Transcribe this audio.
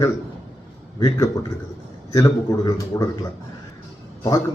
மீட்கப்பட்டிருக்குது. எலும்புக்கூடுகள்னு கூட இருக்கலாம். பார்க்கும்.